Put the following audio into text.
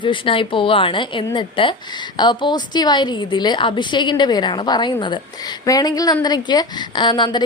കൺഫ്യൂഷനായി പോവുകയാണ്. എന്നിട്ട് പോസിറ്റീവായ രീതിയിൽ അഭിഷേകിന്റെ പേരാണ് പറയുന്നത്. വേണമെങ്കിൽ നന്ദനയ്ക്ക്.